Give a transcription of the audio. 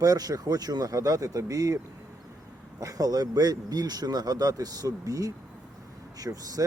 Перше хочу нагадати тобі, але більше нагадати собі, що все.